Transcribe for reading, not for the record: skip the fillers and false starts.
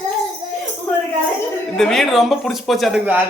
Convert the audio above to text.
இந்த வீடு ரொம்ப பிடிச்சி போச்சு. அதுக்கு.